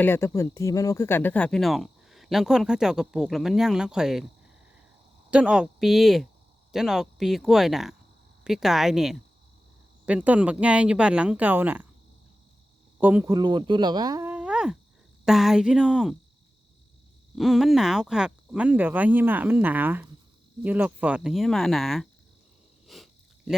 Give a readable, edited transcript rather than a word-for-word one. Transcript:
แล้วแต่พื้นที่มันบ่คือกันเด้อค่ะพี่น้องลางคนเขาเจ้าก็ปลูกแล้วมันยังลางข่อย จนออกปี จนออกปีกล้วยน่ะปีกายนี่ เป็นต้นบักใหญ่อยู่บ้านหลังเก่าน่ะ กลมขุลูดอยู่แล้วว่า ตายพี่น้อง มันหนาวคักมันแบบว่าหิมะมันหนา อยู่ล็อกฟอร์ดน่ะหิมะหนา